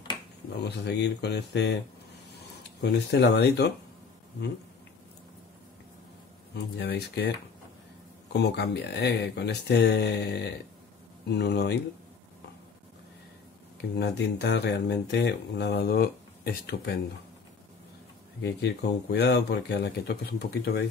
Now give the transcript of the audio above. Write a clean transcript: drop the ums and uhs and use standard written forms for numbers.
Vamos a seguir con este lavadito. Ya veis que cómo cambia, ¿eh? Con este Nuln Oil, que es una tinta realmente, un lavado estupendo. Hay que ir con cuidado porque a la que toques un poquito, veis,